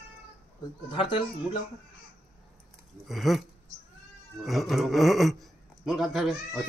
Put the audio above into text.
धर तेल, मुड़ ला। मोर का धरबे।